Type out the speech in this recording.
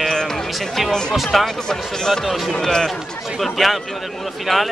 Mi sentivo un po' stanco quando sono arrivato su quel piano prima del muro finale.